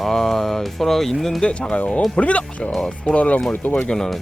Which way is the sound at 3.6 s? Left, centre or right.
Left.